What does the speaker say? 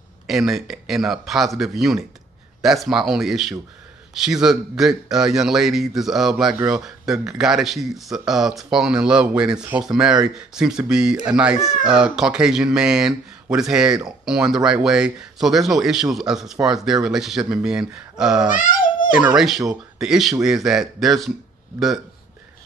In a positive unit. That's my only issue. She's a good young lady, this black girl. The guy that she's falling in love with and supposed to marry seems to be a nice Caucasian man with his head on the right way. So there's no issues as far as their relationship and being interracial. The issue is that there's the.